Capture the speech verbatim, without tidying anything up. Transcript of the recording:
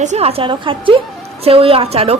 আচারও খাচ্ছি, সে ওই আচারও।